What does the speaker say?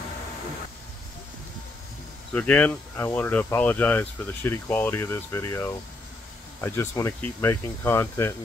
So again, I wanted to apologize for the shitty quality of this video. I just want to keep making content.